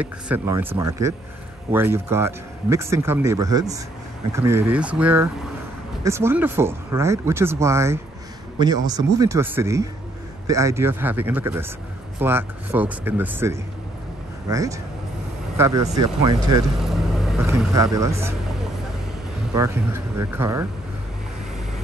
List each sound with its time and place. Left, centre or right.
0.0 s speech: centre
16.7 s vehicle: centre
19.5 s speech: centre